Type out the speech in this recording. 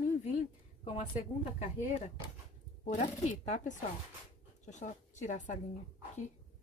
Mim vir com a segunda carreira por aqui, tá, pessoal? Deixa eu só tirar essa linha aqui.